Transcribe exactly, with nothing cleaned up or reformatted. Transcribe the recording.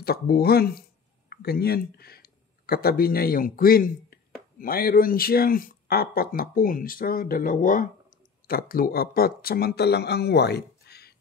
Takbuhan. Ganyan. Katabi niya yung queen. Mayroon siyang apat na pawn. Isa, dalawa, tatlo, apat. Samantalang ang white,